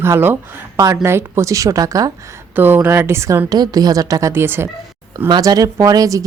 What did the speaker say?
ভালো। Per night 2500 টাকা, তো ওনারা ডিসকাউন্টে 2000 টাকা দিয়েছে। মাজারের পরে যে।